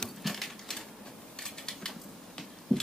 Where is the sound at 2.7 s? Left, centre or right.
Centre.